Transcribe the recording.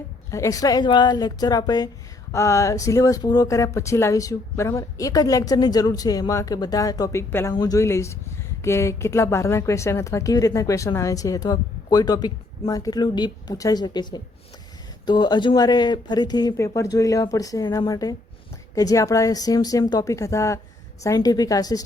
Extra એજવાળા lecture આપણે syllabus પૂરો કર્યા પછી લાવીશું, બરાબર? એક જ લેક્ચરની જરૂર છે એમાં કે બધા ટોપિક પહેલાં હું જોઈ લઈશ કે કેટલા બહારના ક્વેશ્ચન અથવા કેવી રીતના ક્વેશ્ચન આવે છે અથવા કોઈ ટોપિકમાં કેટલું ડીપ પૂછાઈ શકે છે. તો હજુ મારે ફરીથી પેપર જોઈ લેવા પડશે એના માટે કે જે આપણા same same topic હતા, સાયન્ટિફિક આસિસ્ટન્ટ.